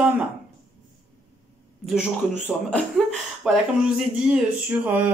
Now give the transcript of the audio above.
Le jour que nous sommes. Voilà, comme je vous ai dit sur